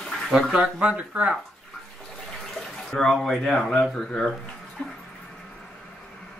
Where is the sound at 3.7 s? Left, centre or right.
Centre.